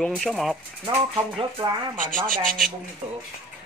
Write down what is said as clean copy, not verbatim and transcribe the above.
Ruộng số 1. Nó không rớt lá mà nó đang bung tược.